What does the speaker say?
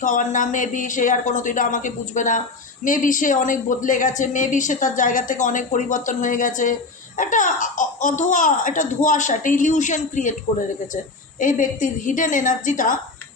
হওয়ার না, মেবি সে আর কোনো দিনও আমাকে বুঝবে না, মেবি সে অনেক বদলে গেছে, মেবি সে তার জায়গা থেকে অনেক পরিবর্তন হয়ে গেছে। একটা অধোয়া, একটা ধোঁয়াশা, একটা ইলিউশন ক্রিয়েট করে রেখেছে এই ব্যক্তির হিডেন এনার্জিটা।